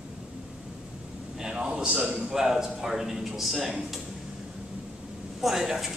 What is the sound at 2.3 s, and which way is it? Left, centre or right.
Speech, centre.